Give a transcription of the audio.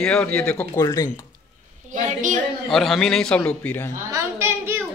और ये देखो कोल्ड ड्रिंक, और हम ही नहीं सब लोग पी रहे हैं।